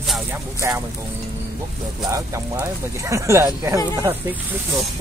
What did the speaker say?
Nào dám bủ cao mình còn quất được, lỡ trồng mới mình lên cái nó tiếc tiếc luôn.